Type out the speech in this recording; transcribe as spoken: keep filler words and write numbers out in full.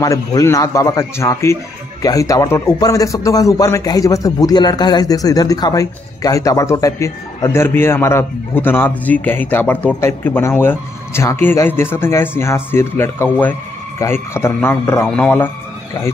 हमारे भोलेनाथ बाबा का झांकी क्या ही ताबड़तोड़। ऊपर में देख सकते हो गाइस, ऊपर में क्या ही जबरदस्त भूतिया लड़का है गाइस, देख सकते हो इधर दिखा भाई क्या ही ताबड़तोड़ टाइप के। और इधर भी है हमारा भूतनाथ जी, क्या ही ताबड़तोड़ टाइप के बना हुआ है झांकी है गाइस, देख सकते हैं गाइस यहाँ सिर लटका हुआ है, क्या ही खतरनाक डरावना वाला, क्या ही।